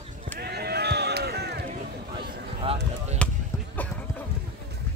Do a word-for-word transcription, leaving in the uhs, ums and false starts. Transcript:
Ah,